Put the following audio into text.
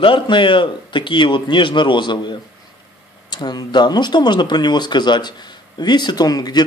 Стандартные, такие вот нежно-розовые. Да, ну что можно про него сказать? Весит он где-то